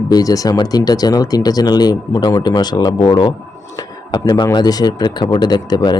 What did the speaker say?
Page আছে। আমার তিনটা চ্যানেলই মোটামুটি মাশাআল্লাহ বড়, আপনি বাংলাদেশের প্রেক্ষাপটে দেখতে পারেন।